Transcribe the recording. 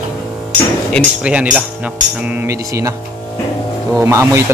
Inisprehan nila, no, ng medisina. So maamoy.